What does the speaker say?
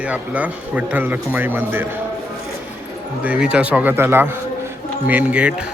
हे आपलं विठ्ठल रखुमाई मंदिर. देवीच्या स्वागताला मेन गेट.